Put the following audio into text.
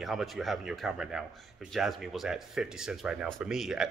How much you have in your account right now? If Jasmy was at 50 cents right now, for me,